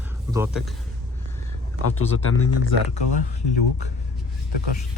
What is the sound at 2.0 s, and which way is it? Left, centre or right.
Speech, left.